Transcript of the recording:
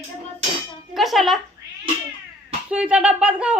कशाला सुईचा डब्बाच घाव.